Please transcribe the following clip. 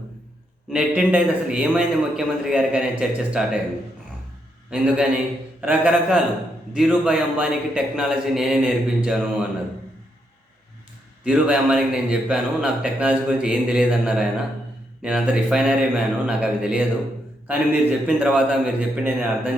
నెట్టింట అయితే అసలు ఏమైంది ముఖ్యమంత్రి గారికి అనే చర్చ స్టార్ట్ అయింది. ఎందుకని రకరకాలు ధీరుభాయ్ అంబానీకి టెక్నాలజీ నేనే నేర్పించాను అన్నారు. ధీరుభాయ్ అంబానీకి నేను చెప్పాను, నాకు టెక్నాలజీ గురించి ఏం తెలియదు అన్నారు ఆయన. నేను అంత రిఫైనరీ మ్యాను, నాకు అవి తెలియదు, కానీ మీరు చెప్పిన తర్వాత మీరు చెప్పింది నేను అర్థం.